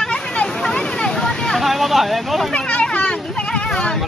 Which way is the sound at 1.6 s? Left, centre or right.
Centre.